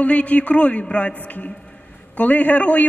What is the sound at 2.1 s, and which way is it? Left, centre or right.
Speech, left.